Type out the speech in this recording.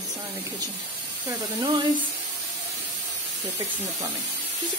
Sorry, in the kitchen. Sorry about the noise. They're fixing the plumbing. Just a